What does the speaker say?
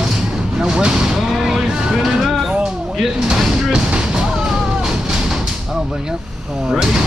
No way. Oh, he's spinning up. Getting dangerous. I don't think that. Ray.